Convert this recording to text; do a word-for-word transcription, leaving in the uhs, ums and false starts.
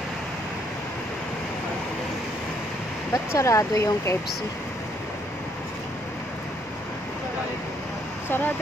Ba't sarado yung K F C? Sarado.